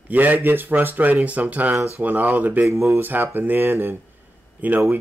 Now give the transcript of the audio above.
Yeah, it gets frustrating sometimes when all of the big moves happen then, and, you know, we